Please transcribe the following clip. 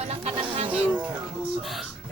Walang ka ng hangin.